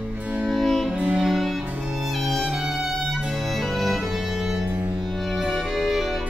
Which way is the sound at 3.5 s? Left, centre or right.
Centre.